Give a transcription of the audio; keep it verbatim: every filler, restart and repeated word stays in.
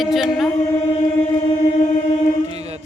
জন্য। ঠিক আছে।